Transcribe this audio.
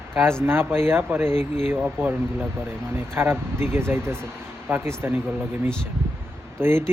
কাজ না পাইয়া পরে এই অপহরণগুলো করে, মানে খারাপ দিকে যাইতেছে পাকিস্তানিগুলোর লগে মিশা। তো এটি।